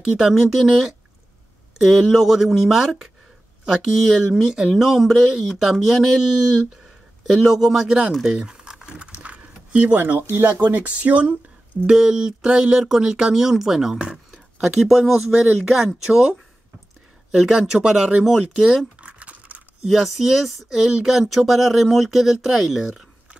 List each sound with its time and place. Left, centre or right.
0.0 s speech: centre
4.1 s speech: centre
8.3 s typing: centre
9.2 s a sound: right
9.9 s speech: right
11.8 s speech: centre
17.3 s speech: centre
18.9 s crumpling: right
19.9 s speech: centre